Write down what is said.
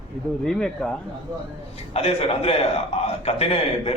ಇದು ರೀಮೇಕಾ? ಅದೇ ಸರ್, ಅಂದ್ರೆ ಆ ಕಥೆನೇ ಬೇರೆ.